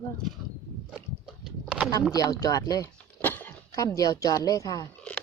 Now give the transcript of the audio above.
คำเดียวจอดเลย คำเดียวจอดเลยค่ะ